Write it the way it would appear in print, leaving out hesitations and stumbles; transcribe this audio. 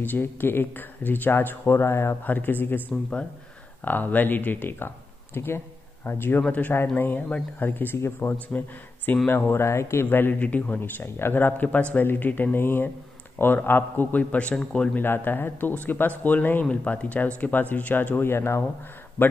लीजिए कि एक रिचार्ज हो रहा है आप हर किसी के सिम पर वैलिडिटी का, ठीक है। हाँ, जियो में तो शायद नहीं है, बट हर किसी के फ़ोन्स में सिम में हो रहा है कि वैलिडिटी होनी चाहिए। अगर आपके पास वैलिडिटी नहीं है और आपको कोई पर्सन कॉल मिलाता है तो उसके पास कॉल नहीं मिल पाती, चाहे उसके पास रिचार्ज हो या ना हो। बट।